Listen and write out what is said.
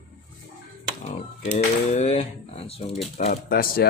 Oke, langsung kita tes ya.